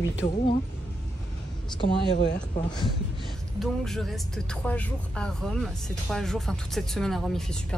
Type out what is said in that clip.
8 euros, hein. C'est comme un RER quoi. Donc je reste 3 jours à Rome. C'est 3 jours, enfin toute cette semaine à Rome, il fait super.